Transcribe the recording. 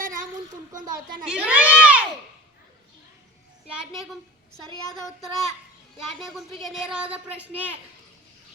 ಮುಂದ್ ಕುಂತ್ಕೊಂಡ್ ಅಳ್ತಾನ. ಎರಡನೇ ಗುಂಪು ಸರಿಯಾದ ಉತ್ತರ. ಎರಡನೇ ಗುಂಪಿಗೆ ನೇರವಾದ ಪ್ರಶ್ನೆ.